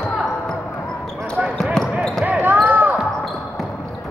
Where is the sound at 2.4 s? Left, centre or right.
Right.